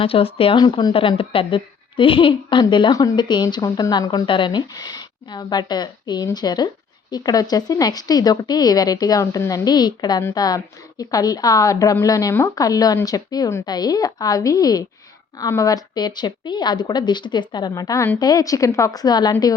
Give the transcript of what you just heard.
చూస్తే ఏమనుకుంటారు, ఎంత పెద్ద పందిలా ఉండి తీయించుకుంటుంది అనుకుంటారని, బట్ తీయించారు. ఇక్కడ వచ్చేసి నెక్స్ట్ ఇదొకటి వెరైటీగా ఉంటుందండి. ఇక్కడ అంతా ఈ కళ్ళు, ఆ డ్రమ్లోనేమో కళ్ళు అని చెప్పి ఉంటాయి. అవి అమ్మవారి పేరు చెప్పి అది కూడా దిష్టి తీస్తారనమాట. అంటే చికెన్ పాక్స్ అలాంటివి.